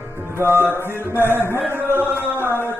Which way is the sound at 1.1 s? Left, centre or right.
Left.